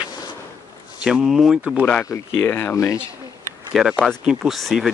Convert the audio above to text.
Tinha muito buraco aqui, realmente, que era quase que impossível.